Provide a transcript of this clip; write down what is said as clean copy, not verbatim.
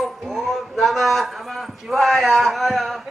ಓಂ ನಮಃ ಶಿವಾಯ.